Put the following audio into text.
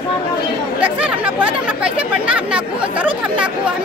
देख सर, हमना बोला था, हमना कैसे पढ़ना, हमना को जरूरत हमना को।